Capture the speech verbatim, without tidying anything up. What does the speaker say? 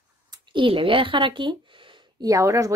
Y le voy a dejar aquí y ahora os voy